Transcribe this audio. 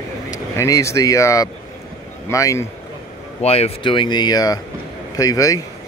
And here's the main way of doing the PV.